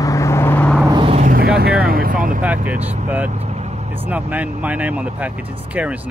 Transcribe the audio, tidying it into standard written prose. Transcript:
I got here and we found the package, but it's not my name on the package, it's Karen's.